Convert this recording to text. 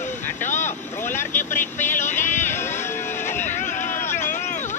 हटो, रोलर के brake fail हो गए।